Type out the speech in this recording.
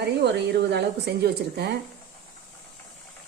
மாதிரி ஒரு 20 அளவுக்கு செஞ்சு வச்சுருக்கேன்.